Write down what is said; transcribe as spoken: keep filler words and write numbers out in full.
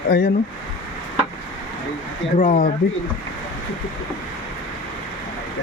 Ayan oh. Grabe.